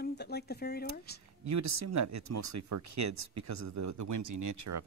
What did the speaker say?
Like the fairy doors? You would assume that it's mostly for kids because of the whimsy nature of